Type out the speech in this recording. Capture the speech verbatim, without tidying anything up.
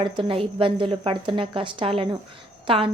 పడుతున్న ఇబ్బందులు, పడుతున్న కష్టాలను తాను.